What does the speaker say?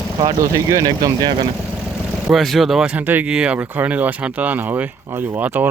ખાડો થઈ ગયો ને એકદમ ત્યાં કને. બસ જો દવા છાંટાઈ ગઈ, આપણે ખડની દવા છાંટતા હતા ને હવે આજુ વાતાવરણ.